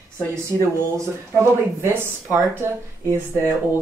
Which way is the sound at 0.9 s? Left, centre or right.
Right.